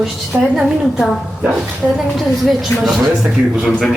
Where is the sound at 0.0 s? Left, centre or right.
Centre.